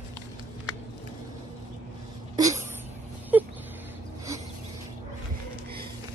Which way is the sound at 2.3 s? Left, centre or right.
Centre.